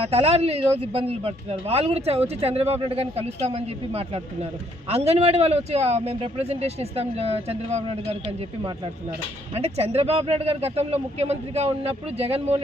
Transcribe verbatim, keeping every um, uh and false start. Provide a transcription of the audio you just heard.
తలారులు ఈరోజు ఇబ్బందులు పడుతున్నారు. వాళ్ళు కూడా చ- వచ్చి చంద్రబాబు నాయుడు గారిని కలుస్తామని చెప్పి మాట్లాడుతున్నారు. అంగన్వాడీ వాళ్ళు వచ్చి ఆ, మేము రిప్రజెంటేషన్ ఇస్తాం ఆ, చంద్రబాబు నాయుడు గారికి అని చెప్పి మాట్లాడుతున్నారు. అంటే చంద్రబాబు నాయుడు గారు గతంలో ముఖ్యమంత్రిగా ఉన్నప్పుడు జగన్మోహన్.